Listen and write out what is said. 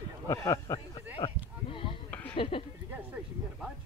If you get six, you can get a badge.